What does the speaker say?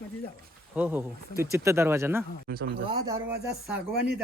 मध्ये जावा. हो हो हो तो चित्त दरवाजा ना समजा. हा दरवाजा सागवानी.